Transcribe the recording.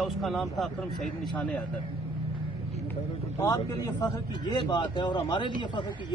उसका नाम था अकरम शहीद निशान हैदर। आपके लिए फ़ख्र की ये बात है और हमारे लिए फ़ख्र की।